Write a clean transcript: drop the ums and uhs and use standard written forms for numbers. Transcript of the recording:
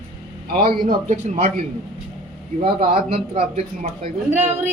ಅವಾಗ ಏನೂ ಅಬ್ಜೆಕ್ಷನ್ ಮಾಡಲಿಲ್ಲ ನೀವು. ಇವಾಗ ಆದ ನಂತರ ಅಬ್ಜೆಕ್ಷನ್ ಮಾಡ್ತಾ ಇದ್ದೀವಿ. ಅಂದ್ರೆ ಅವ್ರು.